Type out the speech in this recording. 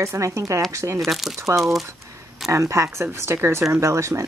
And I think I actually ended up with 12 packs of stickers or embellishments.